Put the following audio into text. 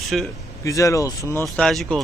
Güzel olsun, nostaljik olsun.